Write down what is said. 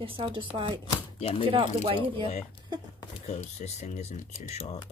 Yes, I'll just like get out the way of you. Because this thing isn't too sharp.